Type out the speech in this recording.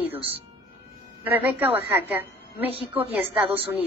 Rebeca Oaxaca, México y Estados Unidos.